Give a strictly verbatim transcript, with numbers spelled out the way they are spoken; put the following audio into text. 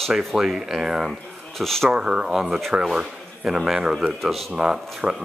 Safely and to store her on the trailer in a manner that does not threaten.